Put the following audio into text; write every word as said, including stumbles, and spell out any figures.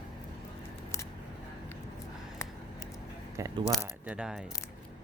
แกะดูว่าจะได้